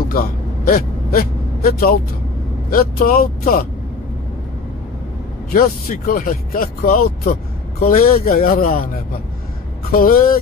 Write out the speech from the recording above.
Ga. Eto auta. Eto auta. Gdje si kolega, kako auto? Kolega Jarane, pa. Kolega.